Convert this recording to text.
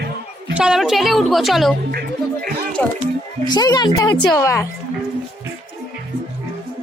চলো আমরা ট্রেনে উঠবো, চলো চলো। সেই গানটা হচ্ছে বাবা।